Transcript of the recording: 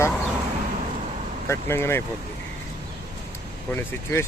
కఠినంగానే అయిపోద్ది కొన్ని సిచ్యువేషన్.